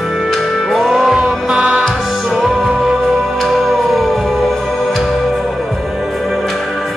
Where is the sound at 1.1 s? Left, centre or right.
Centre.